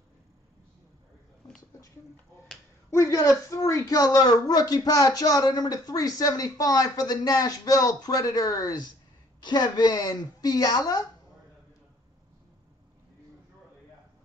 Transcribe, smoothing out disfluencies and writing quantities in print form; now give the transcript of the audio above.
We've got a three-color rookie patch auto number to 375 for the Nashville Predators, Kevin Fiala.